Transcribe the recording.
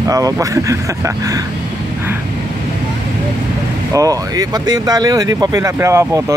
Oh, pati yung tali mo, hindi pa pinapaputol.